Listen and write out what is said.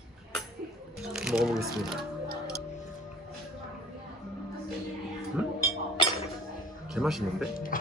먹어보겠습니다. 개맛있는데?